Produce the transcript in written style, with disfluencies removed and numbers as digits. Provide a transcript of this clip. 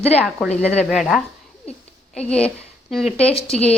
ಇದ್ದರೆ ಹಾಕ್ಕೊಳ್ಳಿ, ಇಲ್ಲದ್ರೆ ಬೇಡ. ಹೀಗೆ ನಿಮಗೆ ಟೇಸ್ಟಿಗೆ.